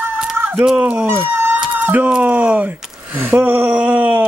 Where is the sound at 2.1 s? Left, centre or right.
Right.